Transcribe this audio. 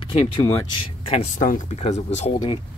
Became too much, kind of stunk because it was holding.